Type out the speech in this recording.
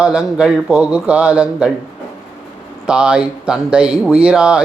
காலங்கள் போகு காலங்கள் தாய் தந்தை உயிராய்.